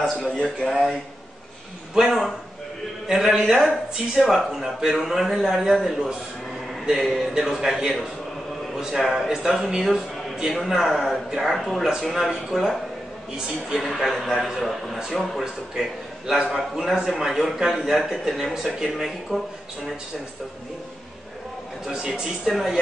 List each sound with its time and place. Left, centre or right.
0.3 s a man's voice: centre
0.7 s speech: centre
2.0 s a man's voice: centre
21.9 s speech: centre